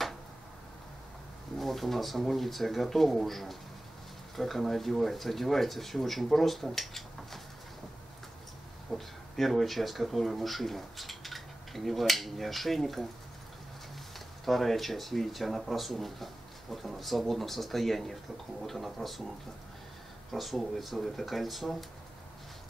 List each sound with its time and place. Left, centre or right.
1.6 s speech: centre
8.9 s speech: centre
14.1 s speech: centre
20.3 s speech: centre